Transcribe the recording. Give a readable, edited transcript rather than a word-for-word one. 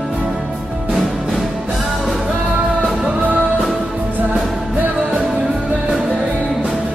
Now I never knew their name.